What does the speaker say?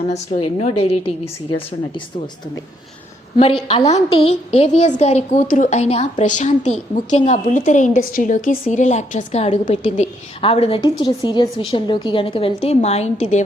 ఛానల్స్లో ఎన్నో daily TV సీరియల్స్లో నటిస్తూ వస్తుంది. మరి అలాంటి ఏవిఎస్ గారి కూతురు అయిన ప్రశాంతి ముఖ్యంగా బుల్లితెర ఇండస్ట్రీలోకి సీరియల్ యాక్ట్రెస్గా అడుగుపెట్టింది. ఆవిడ నటించిన సీరియల్స్ విషయంలోకి గనక వెళ్తే మా ఇంటి.